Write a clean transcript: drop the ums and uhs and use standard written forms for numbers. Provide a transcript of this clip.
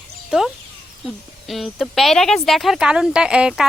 তো পেয়ারা গাছ দেখার কারণ